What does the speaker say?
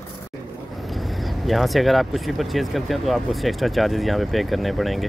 यहाँ से अगर आप कुछ भी परचेज़ करते हैं तो आपको उससे एक्स्ट्रा चार्जेस यहाँ पे पे करने पड़ेंगे।